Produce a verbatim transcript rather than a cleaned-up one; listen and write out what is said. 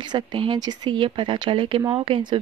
सकते हैं जिससे ये पता चले कि माओ।